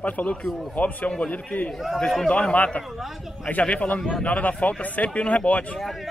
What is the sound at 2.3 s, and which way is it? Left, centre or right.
A man's voice, left.